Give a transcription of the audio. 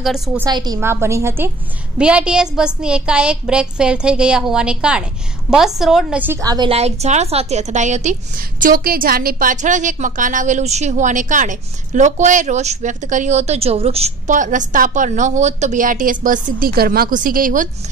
નગર સોસાયટીમાં બની હતી. બીઆરટીએસ બસની એકાએક બ્રેક ફેલ થઈ ગયા હોવાને કારણે બસ રોડ નજીક આવેલા એક ઝાડ સાથે અથડાઈ હતી. જોકે ઝાડની પાછળ જ એક મકાન આવેલું છે હોવાને કારણે લોકોએ રોષ વ્યક્ત કર્યો હતો. જો વૃક્ષ પર રસ્તા પર ન હોત તો બીઆરટીએસ બસ સીધી ઘરમાં ઘૂસી ગઈ હોત.